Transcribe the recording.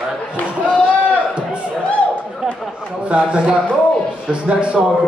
In fact, I got this next song.